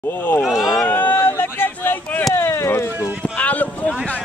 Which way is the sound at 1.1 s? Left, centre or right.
Left.